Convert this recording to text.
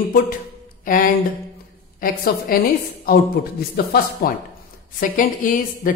Input and x of n is output. This is the first point. Second is the